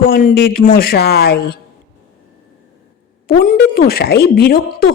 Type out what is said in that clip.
পণ্ডিত মশাই। পণ্ডিত মশাই বিরক্ত।